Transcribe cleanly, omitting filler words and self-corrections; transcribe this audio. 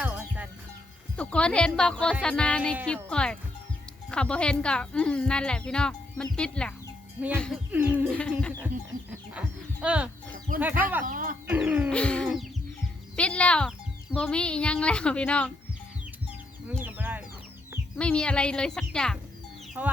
ວ ວ່າຊັ້ນ. ທຸກคนเห็นบ่โฆษณาในคลิปข้อย คันบ่เห็นก็นั่นแหละพี่น้อง มันปิดแล้ว มีหยังคือ เออ ใครเข้าว่า ปิดแล้ว บ่มีอีหยังแล้วพี่น้อง มีก็บ่ได้ ไม่มีอะไรเลยสักอย่าง เพราะว่